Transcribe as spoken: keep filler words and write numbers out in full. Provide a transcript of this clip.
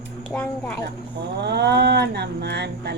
Lang, guys. Nako naman.